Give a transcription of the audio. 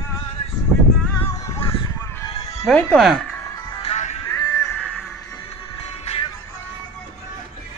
Vem, Tonha.